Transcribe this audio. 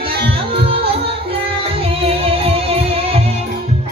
Gaung gae.